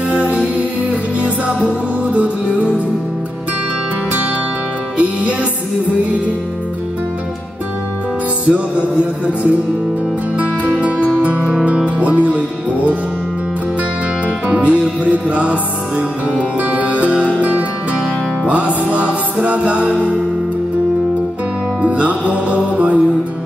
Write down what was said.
Их не забудут люди. И если выйдет все, как я хотел, о, милый Боже, мир прекрасный будет, послав страдания на голову мою.